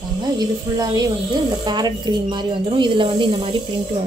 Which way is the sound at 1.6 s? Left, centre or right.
Centre.